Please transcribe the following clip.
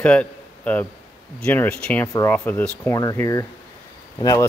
Cut a generous chamfer off of this corner here, and that lets